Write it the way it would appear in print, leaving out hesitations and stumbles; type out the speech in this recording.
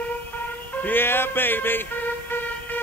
Yeah, baby.